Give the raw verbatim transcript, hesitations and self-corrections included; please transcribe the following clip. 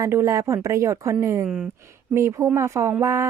ดูแลผลประโยชน์คนหนึ่ง มีผู้มาฟ้องว่า